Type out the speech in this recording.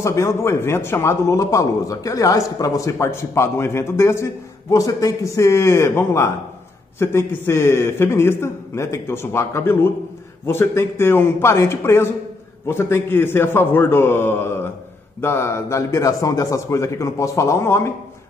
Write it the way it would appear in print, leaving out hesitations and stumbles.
Sabendo do evento chamado Lollapalooza, que aliás, que para você participar de um evento desse, você tem que ser, vamos lá, você tem que ser feminista, né? Tem que ter o sovaco cabeludo, você tem que ter um parente preso, você tem que ser a favor da liberação dessas coisas aqui que eu não posso falar o nome.